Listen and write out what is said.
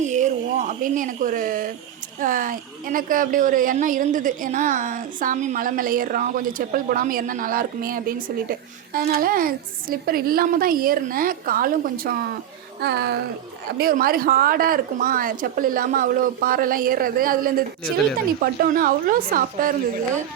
ஏறுவோம் அப்படின்னு எனக்கு அப்படி ஒரு எண்ணம் இருந்தது. ஏன்னா சாமி மலை மேலே ஏறுறோம், கொஞ்சம் செப்பல் போடாமல் ஏறினா நல்லாயிருக்குமே அப்படின்னு சொல்லிட்டு. அதனால் ஸ்லிப்பர் இல்லாமல் தான் ஏறினேன். காலும் கொஞ்சம் அப்படியே ஒரு மாதிரி ஹார்டாக இருக்குமா செப்பல் இல்லாமல் அவ்வளோ பாறைலாம் ஏறுறது. அதில் இந்த சில் தண்ணி பட்டோன்னே அவ்வளோ சாஃப்டாக இருந்தது.